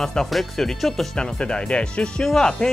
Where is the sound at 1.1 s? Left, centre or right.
Centre.